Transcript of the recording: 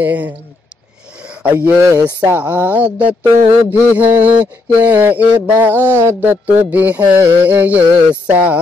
ये सादत भी है, ये इबादत भी है, ये।